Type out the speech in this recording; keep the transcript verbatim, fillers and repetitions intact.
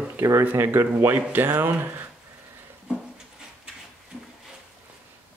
Give everything a good wipe down.